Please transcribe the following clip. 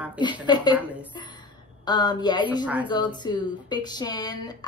Fiction on my list. Yeah, I usually go to fiction.